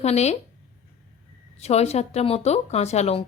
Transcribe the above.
এখানে 6-7টা মতো কাঁচা লঙ্কা।